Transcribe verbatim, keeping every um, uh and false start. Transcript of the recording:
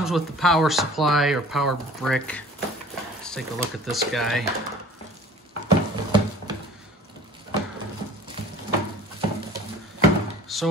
Comes with the power supply or power brick. Let's take a look at this guy. So